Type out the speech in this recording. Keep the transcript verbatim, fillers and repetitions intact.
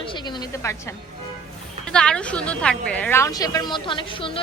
সে কিন্তু নিতে পারছেন। এটা আরো সুন্দর থাকবে, রাউন্ড শেপের মধ্যে অনেক সুন্দর।